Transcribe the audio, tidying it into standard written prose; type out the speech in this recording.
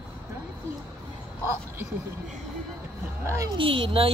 Right here. Oh. Right. Now.